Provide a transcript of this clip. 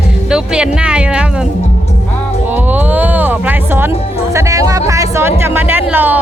ดูเปลี่ยนหน้าอยู่แล้วครับ โอ้ พลายสนแสดงว่าพลายสนจะมาแดนรอ